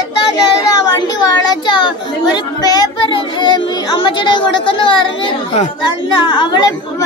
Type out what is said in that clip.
വണ്ടി വളച്ച ഒരു പേപ്പർ അമ്മച്ചിയുടെ കൊടുക്കുന്ന പറഞ്ഞ് തന്നെ അവളെ.